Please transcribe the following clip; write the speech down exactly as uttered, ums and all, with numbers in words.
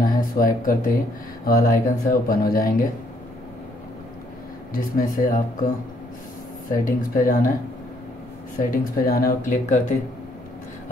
है, स्वाइप करते ही all icon से ओपन हो जाएंगे, जिसमें से आपको सेटिंग्स पे जाना है, सेटिंग्स पे जाना है और क्लिक करते।